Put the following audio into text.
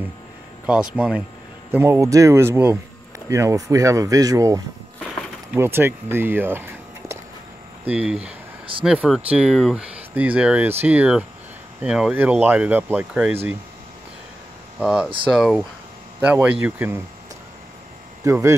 Costs money. Then what we'll do is we'll, you know, if we have a visual, we'll take the sniffer to these areas here. You know, it'll light it up like crazy. So that way you can do a visual.